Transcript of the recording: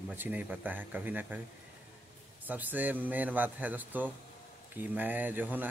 बच ही नहीं पाता है कभी ना कभी। सबसे मेन बात है दोस्तों कि मैं जो हूँ ना।